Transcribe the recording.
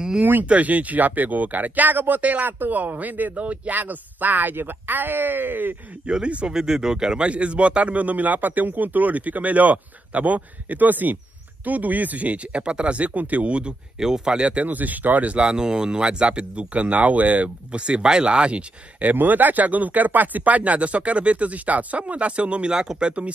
Muita gente já pegou, cara. Thiago, eu botei lá tu, ó, vendedor Thiago Sádico. Aê! E eu nem sou vendedor, cara, mas eles botaram meu nome lá pra ter um controle, fica melhor, tá bom? Então, assim, tudo isso, gente, é para trazer conteúdo. Eu falei até nos stories lá no WhatsApp do canal. Você vai lá, gente. Manda, ah, Thiago, eu não quero participar de nada, eu só quero ver teus status. Só mandar seu nome lá completo pra me